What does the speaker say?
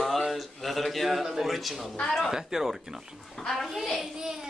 Þetta er ekki original. Þetta er original. Aron Guðni.